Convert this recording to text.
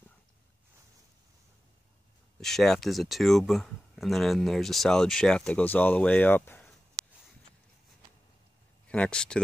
The shaft is a tube, and then there's a solid shaft that goes all the way up. Connects to